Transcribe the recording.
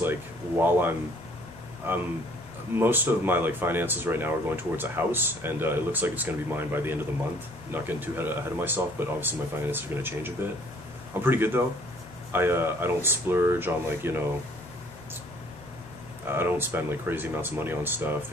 Like, while I'm most of my like finances right now are going towards a house, and it looks like it's going to be mine by the end of the month. Not getting too ahead of myself, but obviously my finances are going to change a bit. I'm pretty good though. I don't splurge on, like, you know, I don't spend like crazy amounts of money on stuff.